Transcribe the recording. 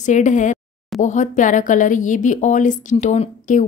Shade है, बहुत प्यारा कलर है। ये भी all skin tone के।